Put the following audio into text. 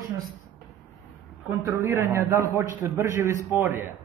Kontroliranja da li hoćete brže ili sporije.